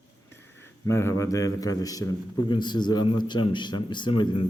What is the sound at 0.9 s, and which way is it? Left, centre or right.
A man's voice, centre.